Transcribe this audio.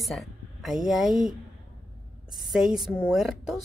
Ahí hay 6 muertos.